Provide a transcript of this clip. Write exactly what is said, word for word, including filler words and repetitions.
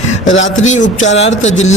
रात्री उपचारार्थ जिल्हा.